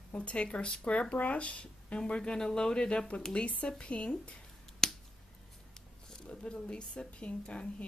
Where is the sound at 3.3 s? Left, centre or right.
Left.